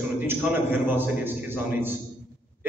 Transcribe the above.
Ինչքան եմ հեռացել ես քեզանից։